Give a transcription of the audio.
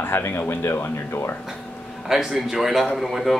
Having a window on your door. I actually enjoy not having a window.